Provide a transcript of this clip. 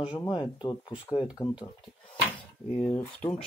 Нажимает, то отпускает контакты. И в том